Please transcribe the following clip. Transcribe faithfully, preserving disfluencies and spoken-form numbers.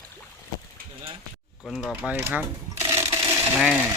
คนต่อไปครับ แม่